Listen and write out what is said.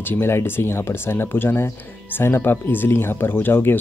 Gmail ID से यहाँ पर साइन अप हो जाना है। साइन अप आप इजीली यहाँ पर हो जाओगे।